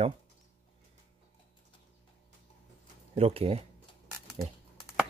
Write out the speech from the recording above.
이렇게. 예.